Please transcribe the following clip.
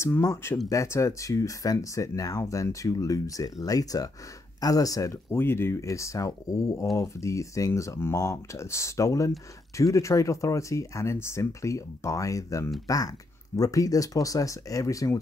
It's much better to fence it now than to lose it later. As I said, all you do is sell all of the things marked stolen to the trade authority and then simply buy them back. Repeat this process every single